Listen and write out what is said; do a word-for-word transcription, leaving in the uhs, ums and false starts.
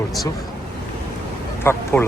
Dolców. Park.